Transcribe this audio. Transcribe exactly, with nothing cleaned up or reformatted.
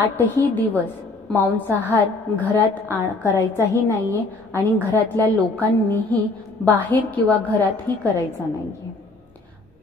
आठही दिवस मांसाहार घरात आ करायचाही नाही आहे आणि घरातल्या लोकांनीही बाहेर किंवा घरातही करायचा नाही आहे.